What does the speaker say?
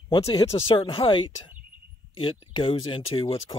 Once it hits a certain height, it goes into what's called